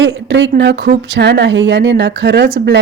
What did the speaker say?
Trick ना खूप छान आहे, याने ना खरंच ब्लॅक.